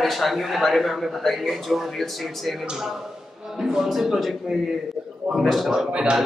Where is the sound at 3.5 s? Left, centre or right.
Centre.